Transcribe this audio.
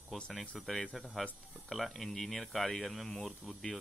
Question 163, हस्तकला engineer कारीगर में मूर्त बुद्धि।